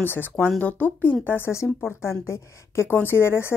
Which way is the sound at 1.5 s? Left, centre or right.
Left.